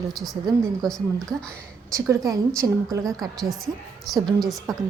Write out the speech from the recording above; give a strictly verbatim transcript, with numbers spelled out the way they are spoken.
చూసేద్దాం. దీనికోసం ముందుగా చిక్కుడుకాయని చిన్న ముక్కలుగా కట్ చేసి శుభ్రం చేసి పక్కన.